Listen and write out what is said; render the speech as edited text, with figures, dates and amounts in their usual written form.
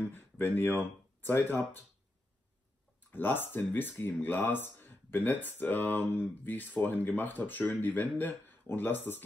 Wenn ihr Zeit habt, lasst den Whisky im Glas, benetzt, wie ich es vorhin gemacht habe, schön die Wände und lasst das